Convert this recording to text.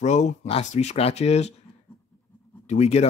Bro, last 3 scratches. Do we get